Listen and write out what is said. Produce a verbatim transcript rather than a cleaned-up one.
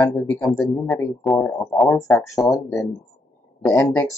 will become the numerator of our fraction, then the index